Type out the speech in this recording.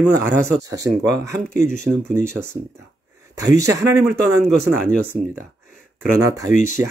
알아서 자신과 함께 해주시는 분이셨습니다. 다윗이 하나님을 떠난 것은 아니었습니다. 그러나 다윗이